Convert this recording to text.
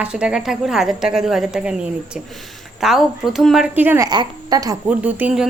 500 টাকার ঠাকুর 1000 টাকা 2000 টাকা নিয়ে নিচ্ছে। তাও প্রথমবার কি জানো, একটা ঠাকুর দু তিনজন।